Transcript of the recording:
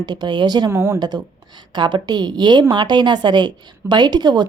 ప్రయోజనము ఉండదు. కాబట్టి ఏ మాటైనా సరే బయటికి.